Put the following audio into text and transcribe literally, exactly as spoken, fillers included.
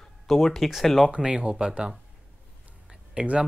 तो वो ठीक से लॉक नहीं हो पाता। एग्जाम्पल।